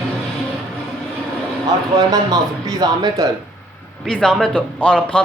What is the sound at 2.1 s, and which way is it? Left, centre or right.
Speech, right.